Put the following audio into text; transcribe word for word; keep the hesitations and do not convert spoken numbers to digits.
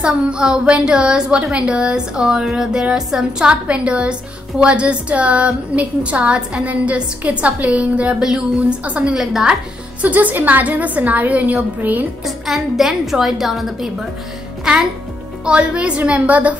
Some uh, vendors, water vendors, or there are some chaat vendors who are just uh, making chaats, and then just kids are playing, there are balloons or something like that. So just imagine the scenario in your brain and then draw it down on the paper. And always remember the